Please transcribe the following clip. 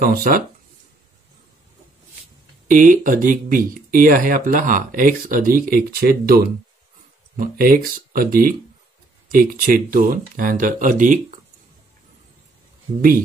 कंसात ए अधिक बी. ए आहे आपला हा एक्स अधिक 1/2, मग एक्स अधिक 1/2, त्यानंतर अधिक बी.